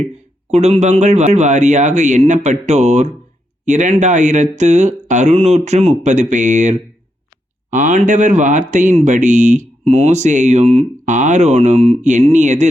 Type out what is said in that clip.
குடும்பங்கள் வாரியாக எண்ணப்பட்டோர் 2630 பேர். ஆண்டவர் வார்த்தையின்படி மோசேயும் ஆரோனும் எண்ணியதில்.